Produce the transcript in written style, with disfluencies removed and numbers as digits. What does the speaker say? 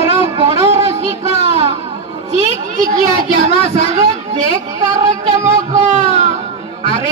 ବଡ଼ ରସିକ, ଚିକ୍ ଚିକିଆ ଜାମା ସାଙ୍ଗେ ଦେଖ ତାର ଚମକ। ଆରେ।